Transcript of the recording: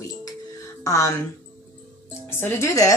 Week. So to do this,